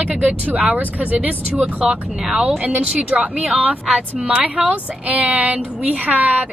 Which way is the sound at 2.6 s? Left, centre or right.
Right.